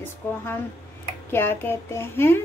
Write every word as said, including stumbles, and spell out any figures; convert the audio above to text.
इसको हम क्या कहते हैं?